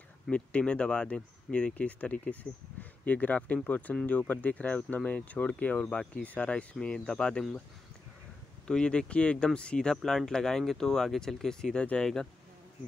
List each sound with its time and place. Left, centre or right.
0.3 s speech: left
8.6 s speech: centre